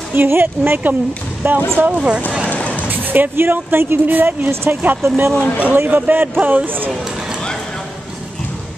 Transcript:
You hit and make them bounce over. If you don't think you can do that, you just take out the middle and leave a bedpost.